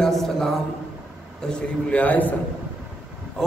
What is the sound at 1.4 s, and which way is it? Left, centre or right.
Speech, centre.